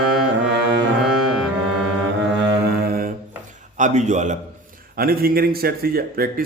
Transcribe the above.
આ બીજો આલાપ. આની ફિંગરિંગ સેટ થઈ જાય, પ્રેક્ટિસ.